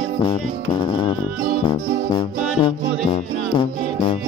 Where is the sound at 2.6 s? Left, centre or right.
Centre.